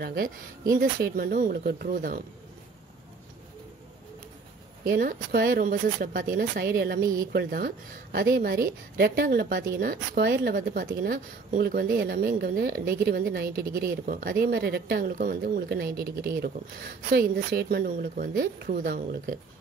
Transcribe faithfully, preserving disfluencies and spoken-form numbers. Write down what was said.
இந்த ஸ்டேட்மெண்ட்டும் உங்களுக்கு ட்ரூ தான். ஏன்னா ஸ்கொயர் ரொம்பசஸில் பார்த்தீங்கன்னா சைடு எல்லாமே ஈக்குவல் தான். அதே மாதிரி ரெக்டாங்கிளில் பார்த்தீங்கன்னா ஸ்கொயரில் வந்து பார்த்தீங்கன்னா உங்களுக்கு வந்து எல்லாமே இங்கே வந்து டிகிரி வந்து நைன்ட்டி டிகிரி இருக்கும். அதே மாதிரி ரெக்டாங்கிளுக்கும் வந்து உங்களுக்கு நைன்ட்டி டிகிரி இருக்கும். ஸோ இந்த ஸ்டேட்மெண்ட் உங்களுக்கு வந்து ட்ரூ தான் உங்களுக்கு.